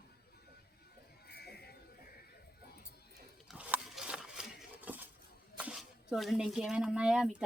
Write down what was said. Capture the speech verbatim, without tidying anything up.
చూడండి, ఇంకేమైనా ఉన్నాయా మీకు?